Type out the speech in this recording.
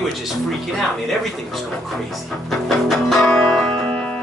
Were just freaking out, man. Everything was going crazy.